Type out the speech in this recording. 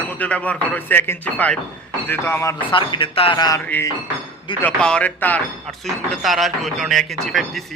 মধ্যে ব্যবহার করা হয়েছে 1 ইঞ্চি পাইপ, যেহেতু আমার সার্কিটের তার আর এই দুইটা পাওয়ারের তার আর সুইচ বোর্ডের তার আসবে, ওই কারণে 1 ইঞ্চি পাইপ দিছি।